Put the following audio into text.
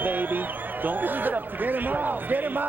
Baby. Don't leave it up to Get him out. Get him out.